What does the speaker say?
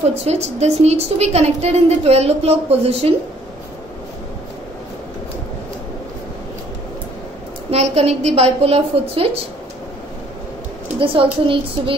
Footswitch. This needs to be connected in the 12 o'clock position. Now I'll connect the bipolar foot switch. This also needs to be